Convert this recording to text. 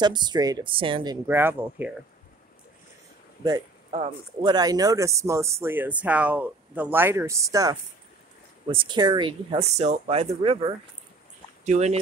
Substrate of sand and gravel here. But what I notice mostly is how the lighter stuff was carried as silt by the river, doing